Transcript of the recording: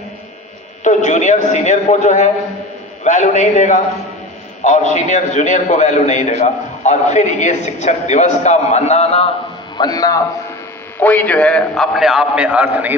तो junior senior को जो है वैल्यू नहीं देगा और सीनियर जूनियर को वैल्यू नहीं देगा। और फिर ये शिक्षक दिवस का मनाना मनना कोई जो है अपने आप में अर्थ नहीं।